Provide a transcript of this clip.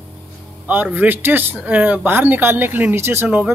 और वेस्टेज बाहर निकालने के लिए नीचे से नॉब है।